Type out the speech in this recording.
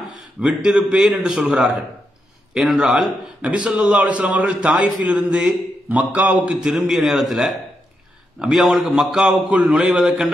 விட்டிருப்பேன் என்று சொல்கிறார்கள். ஏனென்றால் நபி ஸல்லல்லாஹு அலைஹி வஸல்லம் அவர்கள் தாயிஃபிலிருந்து மக்காவுக்கு திரும்பிய நேரத்தில் நபி அவங்களுக்கு மக்காவுக்குள் நுழைவதற்கென்றால்